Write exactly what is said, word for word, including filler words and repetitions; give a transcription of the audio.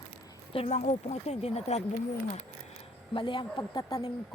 Ito namang upong ito, hindi na talaga bumunga. Mali ang pagtatanim ko.